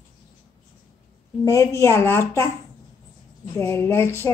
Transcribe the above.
Media lata de leche.